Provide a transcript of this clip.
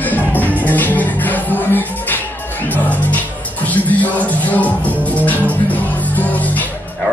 All